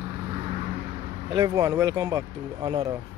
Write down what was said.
Hello everyone, welcome back to another